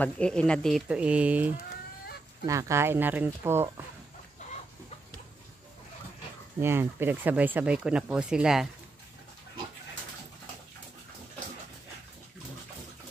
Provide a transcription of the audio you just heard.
Mag-iina dito eh. Nakain na rin po. Yan, pinagsabay-sabay ko na po sila.